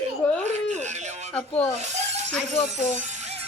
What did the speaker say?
Appu, ತಿರ್ಗು Appu.